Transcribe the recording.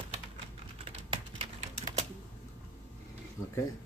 Okay.